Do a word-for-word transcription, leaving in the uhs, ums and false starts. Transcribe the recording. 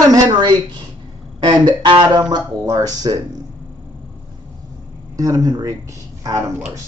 Henrique, and Adam Larsson. Adam Henrique, Adam Larsson.